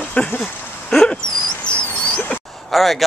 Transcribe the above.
All right, guys.